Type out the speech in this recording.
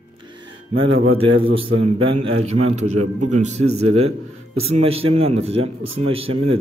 Merhaba değerli dostlarım, ben Ercüment Hoca. Bugün sizlere ısınma işlemini anlatacağım. Isınma işlemi nedir?